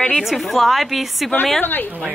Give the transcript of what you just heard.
Ready to fly, be Superman?